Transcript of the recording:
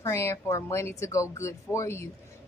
Praying for money to go good for you.